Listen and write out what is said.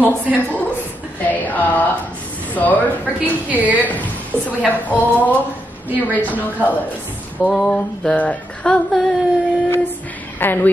More samples. They are so freaking cute. So we have all the original colors. All the colors. And we